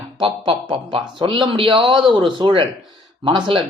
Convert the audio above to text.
பப்பா சொல்ல முடியாத ஒரு சூழல். மனசுல.